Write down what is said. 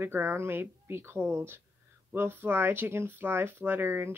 The ground may be cold. Will fly, chicken fly, flutter and